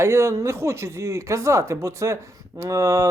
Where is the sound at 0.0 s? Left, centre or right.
Right.